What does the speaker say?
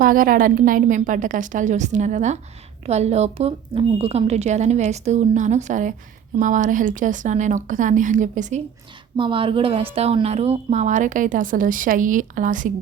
బాగా రావడానికి నైట్ మేము పడ్డ కష్టాలు చూస్తున్నారు కదా. 12 లోపు ముగ్గు కంప్లీట్ చేయాలని వేస్తూ ఉన్నాను. సరే మా వారు హెల్ప్ చేస్తున్నాను, నేను ఒక్కదాన్ని అని చెప్పేసి మా వారు కూడా వేస్తూ ఉన్నారు. మా వారికి అయితే అసలు షై, అలా సిగ్గు.